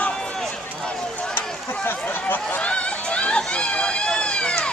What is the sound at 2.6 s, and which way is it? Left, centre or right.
Run, left.